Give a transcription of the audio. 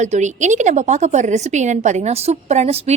தோழி, இன்னைக்கு நம்ம பார்க்க போகிற ரெசிபி என்னன்னு பார்த்தீங்கன்னா சூப்பரான ஸ்வீட்.